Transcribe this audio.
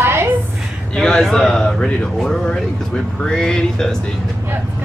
You guys are ready to order already? Because we're pretty thirsty. Yep.